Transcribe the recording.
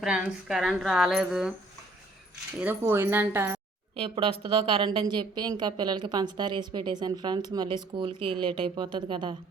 Friends, current రాలేదు, ఏదో పోయిందంట. ఎప్పుడు వస్తుందో కరెంట్ అని చెప్పి ఇంకా పిల్లలకి పంచదార వేసి పెట్టేశాను ఫ్రెండ్స్. మళ్ళీ స్కూల్కి లేట్ అయిపోతుంది కదా.